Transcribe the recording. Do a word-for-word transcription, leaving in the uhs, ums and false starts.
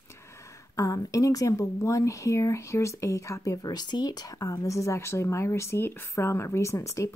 Um, in example one here, here's a copy of a receipt. Um, this is actually my receipt from a recent Staples.